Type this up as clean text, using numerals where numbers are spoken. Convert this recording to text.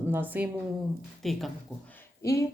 На зиму тиканку. І